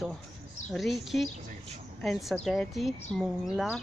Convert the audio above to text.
Riki, Ensateti, Monla,